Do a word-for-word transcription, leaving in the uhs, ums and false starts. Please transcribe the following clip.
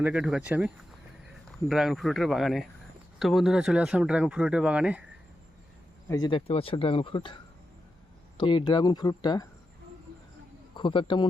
আপনাদেরকে ঢুকাচ্ছি আমি ড্রাগন ফ্রুটের বাগানে। তো বন্ধুরা, চলে আসলাম ড্রাগন ফ্রুটের বাগানে। এই যে দেখতে পাচ্ছ ড্রাগন ফ্রুট। তো এই ড্রাগন ফ্রুটটা খুব একটা মনে